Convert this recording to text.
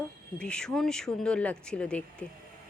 ভীষণ সুন্দর লাগছিল দেখতে।